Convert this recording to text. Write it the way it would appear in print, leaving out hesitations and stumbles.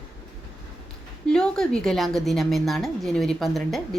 ലോക വികലാംഗ ദിനം എന്നാണ്? ജനുവരി 12.